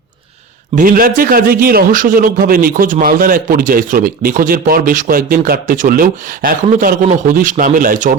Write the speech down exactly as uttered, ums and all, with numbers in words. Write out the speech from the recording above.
ভিন রাজ্যে কাজে গিয়ে রহস্যজনকভাবে নিখোঁজ মালদার এক পরিযায়ী শ্রমিক। নিখোঁজের পর বেশ কয়েকদিন কাটতে চললেও এখনও তার কোনো হদিশ না মেলায় চরম।